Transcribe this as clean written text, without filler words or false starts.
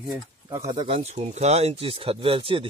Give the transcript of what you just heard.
A khata kan chhun kha inches khat vel chiah.